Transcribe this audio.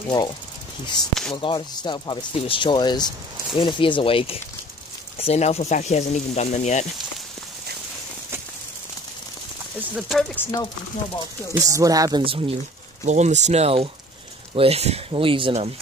Well, regardless, he still probably do his chores, even if he is awake. Because I know for a fact he hasn't even done them yet. This is the perfect snow for snowball too. This is what happens when you roll in the snow with leaves in them.